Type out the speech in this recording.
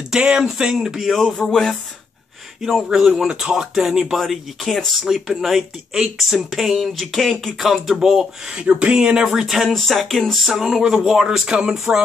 The damn thing to be over with. You don't really want to talk to anybody. You can't sleep at night. The aches and pains. You can't get comfortable. You're peeing every 10 seconds. I don't know where the water's coming from.